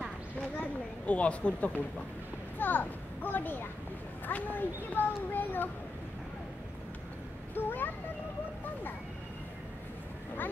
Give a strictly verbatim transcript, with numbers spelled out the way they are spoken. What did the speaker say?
わかんない。お、あそこにいた、これか。そう、ゴリラ。あの一番上の。どうやって登ったんだ。